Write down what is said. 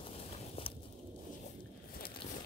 (no speech)